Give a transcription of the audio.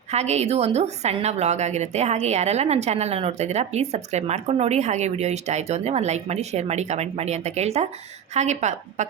ಹಾಗೆ ಇದು ಒಂದು ಸಣ್ಣ ವ್ಲಾಗ್ ಆಗಿರುತ್ತೆ. ಹಾಗೆ ಯಾರೆಲ್ಲ ನನ್ನ ಚಾನಲ್ನ ನೋಡ್ತಾ ಇದ್ದೀರಾ, ಪ್ಲೀಸ್ ಸಬ್ಸ್ಕ್ರೈಬ್ ಮಾಡ್ಕೊಂಡು ನೋಡಿ. ಹಾಗೆ ವಿಡಿಯೋ ಇಷ್ಟ ಆಯಿತು ಅಂದರೆ ಒಂದು ಲೈಕ್ ಮಾಡಿ, ಶೇರ್ ಮಾಡಿ, ಕಮೆಂಟ್ ಮಾಡಿ ಅಂತ ಕೇಳ್ತಾ, ಹಾಗೆ.